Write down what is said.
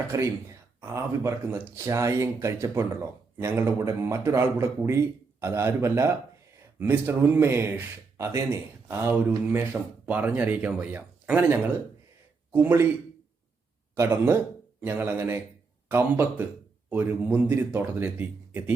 മുട്ടക്കറിയും ആവി പറക്കുന്ന ചായയും കഴിച്ചപ്പോൾ ഉണ്ടല്ലോ, ഞങ്ങളുടെ കൂടെ മറ്റൊരാൾ കൂടെ കൂടി. അതാരുമല്ല, മിസ്റ്റർ ഉന്മേഷ്. അതേന്നെ, ആ ഒരു ഉന്മേഷം പറഞ്ഞറിയിക്കാൻ വയ്യ. അങ്ങനെ ഞങ്ങൾ കുമളി കടന്ന് ഞങ്ങളങ്ങനെ കമ്പത്ത് ഒരു മുന്തിരിത്തോട്ടത്തിലെത്തി.